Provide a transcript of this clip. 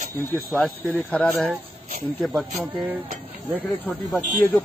इनके स्वास्थ्य के लिए खड़ा रहे, इनके बच्चों के देख रहे छोटी बच्ची है जो।